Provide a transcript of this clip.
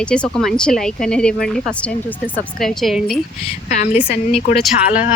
దయచేసి ఒక మంచి లైక్ అనేది ఇవ్వండి. ఫస్ట్ టైం చూస్తే సబ్స్క్రైబ్ చేయండి. ఫ్యామిలీస్ అన్నీ కూడా చాలా.